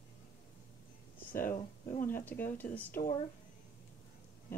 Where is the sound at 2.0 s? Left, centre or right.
Centre.